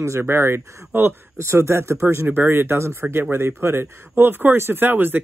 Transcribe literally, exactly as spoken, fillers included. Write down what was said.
Are buried. Well, so that the person who buried it doesn't forget where they put it. Well, of course, if that was the